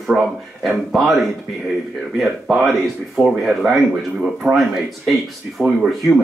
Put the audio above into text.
From embodied behavior. We had bodies before we had language. We were primates, apes, before we were humans.